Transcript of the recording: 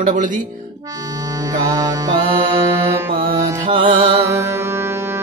বলে দিই, গা পা মা ধা।